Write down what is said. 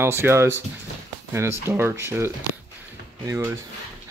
House, guys, and it's dark shit. Anyways.